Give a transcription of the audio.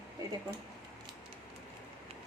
এই দেখুন।